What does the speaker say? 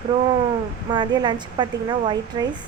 அப்புறம் மதியம் லஞ்சுக்கு பார்த்தீங்கன்னா ஒயிட் ரைஸ்.